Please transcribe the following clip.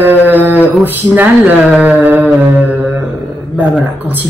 Au final, bah voilà, quand il